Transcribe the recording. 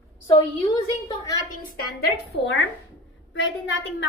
So, using tong ating standard form, pwede nating